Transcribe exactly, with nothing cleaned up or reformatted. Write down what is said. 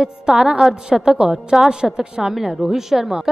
सतारह अर्धशतक और चार शतक शामिल हैं। रोहित शर्मा।